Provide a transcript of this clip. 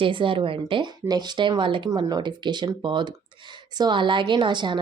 చేశారు అంటే next time వాళ్ళకి మన నోటిఫికేషన్ పోదు. సో అలాగే నా ఛానల్.